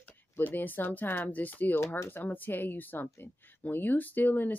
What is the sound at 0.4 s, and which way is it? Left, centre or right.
Speech, left.